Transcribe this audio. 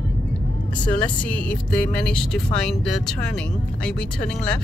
So let's see if they manage to find the turning. Are we turning left?